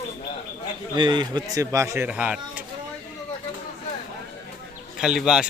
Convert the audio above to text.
এই হচ্ছে বাঁশের হাট, খালি বাঁশ।